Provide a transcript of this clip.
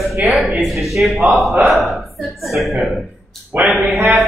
Here is the shape of a circle. When we have